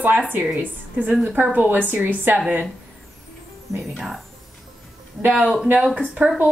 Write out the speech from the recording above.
Last series, because then the purple was series 7. Maybe not. No, because purple.